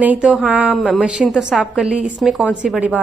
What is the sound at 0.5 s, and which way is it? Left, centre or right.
A woman's voice, centre.